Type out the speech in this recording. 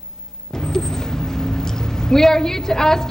We are here to ask